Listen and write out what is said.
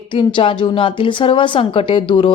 व्यक्तींच्या जीवनातील सर्व संकटे दूर.